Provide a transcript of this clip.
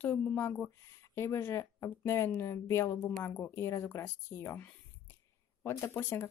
бумагу, либо же обыкновенную белую бумагу и разукрасить ее. Вот, допустим, как.